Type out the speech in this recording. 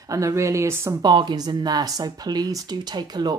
And there really is some bargains in there, so please do take a look.